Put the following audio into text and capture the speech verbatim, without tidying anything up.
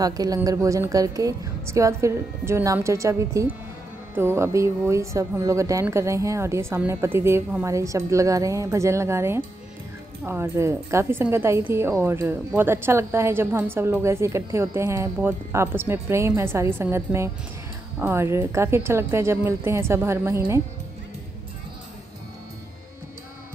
के लंगर भोजन करके उसके बाद फिर जो नाम चर्चा भी थी, तो अभी वही सब हम लोग अटेंड कर रहे हैं। और ये सामने पतिदेव हमारे शब्द लगा रहे हैं, भजन लगा रहे हैं। और काफ़ी संगत आई थी और बहुत अच्छा लगता है जब हम सब लोग ऐसे इकट्ठे होते हैं। बहुत आपस में प्रेम है सारी संगत में और काफ़ी अच्छा लगता है जब मिलते हैं सब हर महीने।